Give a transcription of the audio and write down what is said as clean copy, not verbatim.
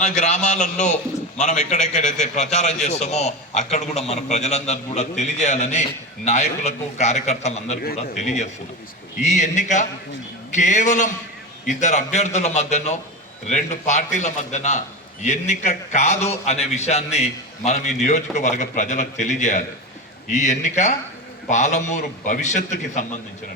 గ్రామాలలో మనం ఎక్కడెక్కడైతే ప్రచారం చేస్తామో అక్కడ కూడా మన ప్రజలందరూ కూడా తెలియజేయాలని నాయకులకు, కార్యకర్తలందరూ కూడా తెలియజేస్తున్నాం. ఈ ఎన్నిక కేవలం ఇద్దరు అభ్యర్థుల మధ్యనో రెండు పార్టీల మధ్యన ఎన్నిక కాదు అనే విషయాన్ని మనం ఈ నియోజకవర్గ ప్రజలకు తెలియజేయాలి. ఈ ఎన్నిక పాలమూరు భవిష్యత్తుకి సంబంధించిన.